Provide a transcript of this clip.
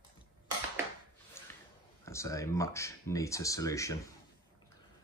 That's a much neater solution.